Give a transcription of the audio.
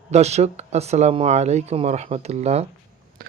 দর্শক, আসসালামু আলাইকুম রহমতুল্লাহ।